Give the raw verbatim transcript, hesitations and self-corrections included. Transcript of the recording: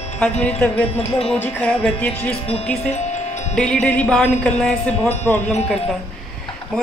आज मेरी तबीयत मतलब रोज़ ही ख़राब रहती है। एक्चुअली स्कूटी से डेली डेली बाहर निकलना है, इससे बहुत प्रॉब्लम करता है। बहुत।